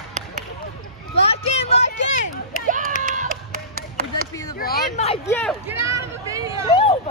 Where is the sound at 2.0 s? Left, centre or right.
Left.